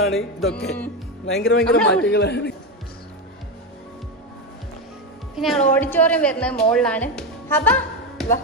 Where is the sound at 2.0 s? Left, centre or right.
Left.